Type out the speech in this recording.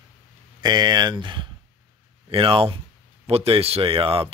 And, you know, what they say,